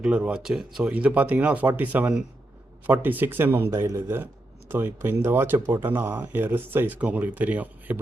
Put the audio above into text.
Regular watch. So இது பார்த்தீங்கன்னா 47, 46 mm dial இது. ஸோ இப்போ இந்த வாட்சை போட்டோன்னா என் ரிஸ்ட் சைஸ்க்கு உங்களுக்கு தெரியும் எப்படி.